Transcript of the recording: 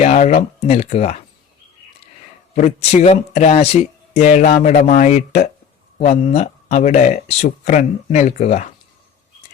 വ്യാഴം നിൽക്കുക. വൃശ്ചികം രാശി ഏഴാമിടമായിട്ട് വന്ന് അവിടെ ശുക്രൻ നിൽക്കുക.